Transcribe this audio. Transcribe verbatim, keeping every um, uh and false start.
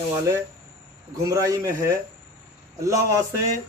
वाले गुमराही में है। अल्लाह वास्ते।